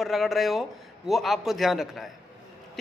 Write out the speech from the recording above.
रगड़ रहे हो, वो आपको ध्यान रखना है।